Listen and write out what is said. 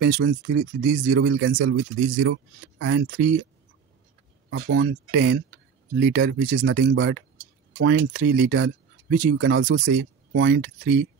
Students, this 0 will cancel with this 0, and 3 upon 10 liter, which is nothing but 0.3 liter, which you can also say 0.3.